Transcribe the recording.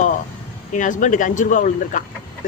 எங்கள் ஹஸ்பண்டுக்கு 5 ரூபா விழுந்திருக்கான்.